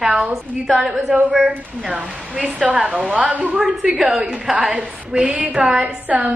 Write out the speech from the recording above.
Towels. You thought it was over? No. We still have a lot more to go, you guys. We got some